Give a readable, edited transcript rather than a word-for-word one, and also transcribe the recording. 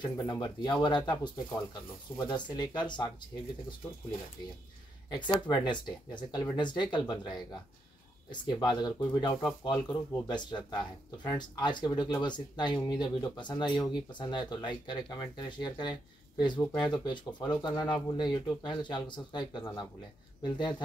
पे नंबर दिया हुआ रहता है, आप उस पर कॉल कर लो। सुबह 10 से लेकर शाम 6 बजे तक स्टोर खुली रहती है, एक्सेप्ट वेडनेसडे। जैसे कल वेडनेसडे, कल बंद रहेगा। इसके बाद अगर कोई भी डाउट हो आप कॉल करो, वो बेस्ट रहता है। तो फ्रेंड्स आज के वीडियो के लिए बस इतना ही। उम्मीद है वीडियो पसंद आई होगी। पसंद आए तो लाइक करें, कमेंट करें, शेयर करें। फेसबुक पे हैं तो पेज को फॉलो करना ना भूलें, यूट्यूब पे हैं तो चैनल को सब्सक्राइब करना ना भूलें। मिलते हैं।